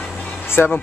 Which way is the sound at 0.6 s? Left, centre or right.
Left.